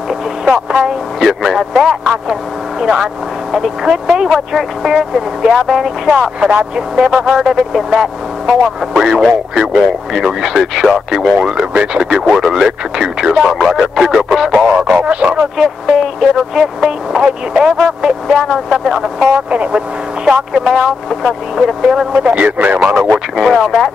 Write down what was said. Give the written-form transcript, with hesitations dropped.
It's just sharp pain. Yes, ma'am. Now that I can, you know, and it could be what you're experiencing is galvanic shock, but I've just never heard of it in that form before. But it won't, you know, you said shock, it won't eventually get where it electrocute you or something like that, pick up a spark off of something. It'll just be, have you ever bitten down on something on a fork and it would shock your mouth because you hit a feeling with that? Yes, ma'am, I know what you mean. Well, that's